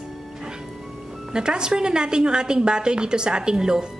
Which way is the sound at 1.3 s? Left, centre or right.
Right.